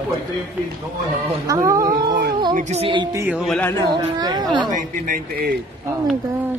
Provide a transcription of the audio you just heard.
Ito yung field noon. Oh, Nagsi-CAT, oh, wala na. Oo nga. 1998. Oh my gosh.